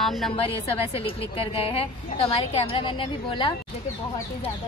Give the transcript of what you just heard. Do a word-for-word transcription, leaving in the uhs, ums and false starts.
नाम, नंबर ये सब ऐसे लिख लिख कर गए हैं। तो हमारे कैमरामैन ने भी बोला, देखिए बहुत ही ज़्यादा।